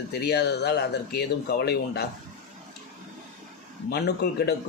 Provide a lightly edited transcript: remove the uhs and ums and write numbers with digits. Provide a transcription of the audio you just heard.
தெரியாததால் அதற்கு ஏதும் கவலை உண்டா? மண்ணுக்குள் கிடக்கும்.